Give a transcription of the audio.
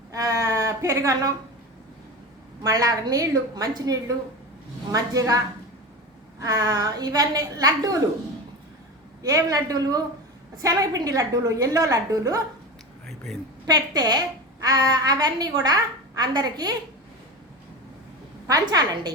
పెరుగన్నం, మళ్ళా నీళ్ళు, మంచినీళ్ళు, మజ్జిగ, ఇవన్నీ లడ్డూలు. ఏం లడ్డూలు? శనగపిండి లడ్డూలు, ఎల్లో లడ్డూలు అయిపోయింది. పెడితే అవన్నీ కూడా అందరికీ పంచాలండి.